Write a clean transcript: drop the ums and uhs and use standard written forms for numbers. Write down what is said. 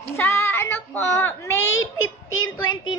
Sa ano po, May 15, 20.